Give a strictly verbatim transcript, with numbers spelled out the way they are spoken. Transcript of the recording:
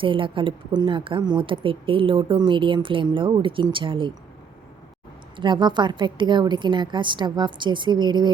ఇలా కలుపుకున్నాక మూత పెట్టి లో టు మీడియం ఫ్లేమ్లో ఉడికించాలి. రవ్వ పర్ఫెక్ట్గా ఉడికినాక స్టవ్ ఆఫ్ చేసి వేడి.